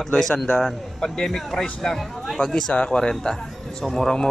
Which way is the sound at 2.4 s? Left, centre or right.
Centre.